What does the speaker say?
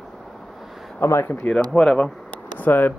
On my computer, whatever. So.